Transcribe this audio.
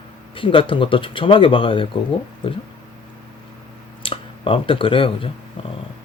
핀 같은 것도 촘촘하게 박아야 될 거고, 그죠? 뭐 아무튼 그래요, 그죠?